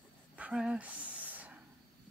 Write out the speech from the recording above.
Press.